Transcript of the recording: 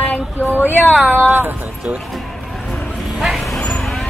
Chuối à. Chuối.